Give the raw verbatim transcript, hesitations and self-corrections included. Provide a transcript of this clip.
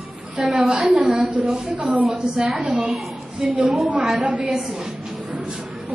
كما وأنها ترافقهم وتساعدهم في النمو مع الرب يسوع.